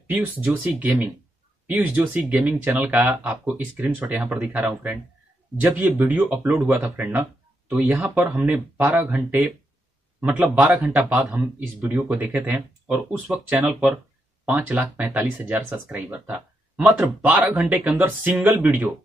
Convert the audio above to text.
Piyush Joshi gaming, Piyush Joshi gaming channel का आपको screenshot यहाँ पर दिखा रहा हूं फ्रेंड। जब ये वीडियो अपलोड हुआ था फ्रेंड ना, तो यहाँ पर हमने 12 घंटे, मतलब 12 घंटा बाद हम इस वीडियो को देखे थे और उस वक्त चैनल पर 5,45,000 सब्सक्राइबर था। मात्र 12 घंटे के अंदर सिंगल वीडियो।